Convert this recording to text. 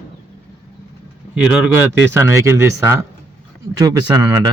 ఈ రోడ్ కూడా తీస్తాను, వెహికల్ తీస్తా, చూపిస్తాను అనమాట.